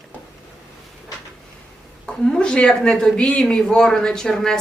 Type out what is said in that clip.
Кому ж, як не тобі, мій вороне.